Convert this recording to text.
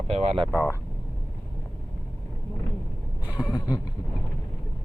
แปลว่าอะไรเปล่าอะ